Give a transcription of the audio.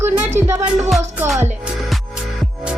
చింతపండు పోసుకోవాలి.